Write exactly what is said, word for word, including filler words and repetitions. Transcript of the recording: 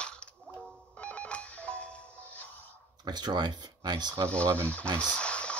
Extra life. Nice. Level eleven. Nice.